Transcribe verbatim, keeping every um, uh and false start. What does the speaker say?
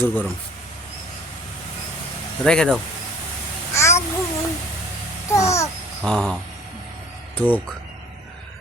গরম, রেখে দাও। আগুন। হ্যাঁ হ্যাঁ, তোক।